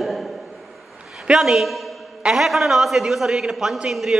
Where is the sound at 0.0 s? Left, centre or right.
Centre.